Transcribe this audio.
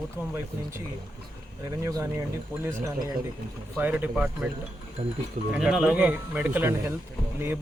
ప్రభుత్వం వైపు నుంచి రెవెన్యూ కానివ్వండి, పోలీస్ కానివ్వండి, fire department and అట్లాగే medical and health, labour.